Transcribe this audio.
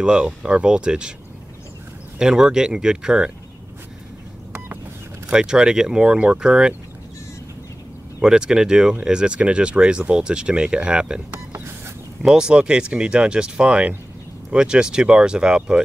Low, our voltage, and we're getting good current. If I try to get more and more current, what it's going to do is it's going to just raise the voltage to make it happen. Most locates can be done just fine with just 2 bars of output.